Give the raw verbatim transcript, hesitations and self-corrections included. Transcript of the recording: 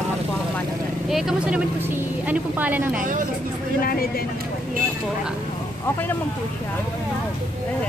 Naman po ang mahalaga. Eh, kamusta naman po si, ano pong pangalan ng nanay? Si Nanay din. Po, ah, Okay naman po siya. Eh,